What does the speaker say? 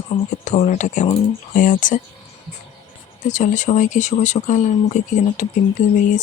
মুখের থোড়াটা কেমন হয়ে আছে। তো চলো সবাইকে শুভ সকাল। আর মুখে কি যেন একটা পিম্পল বেরিয়েছে।